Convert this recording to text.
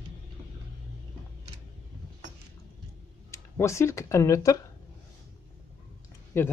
وسلك ال neutre.